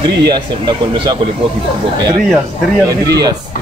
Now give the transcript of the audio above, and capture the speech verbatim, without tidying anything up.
Three years ndakuwa nimesha qualify fifty bob. Three years, three years. Yeah, three years.